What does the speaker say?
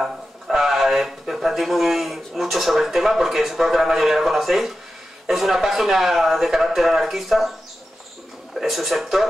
expandir mucho sobre el tema porque supongo que la mayoría lo conocéis. Es una página de carácter anarquista, es su sector.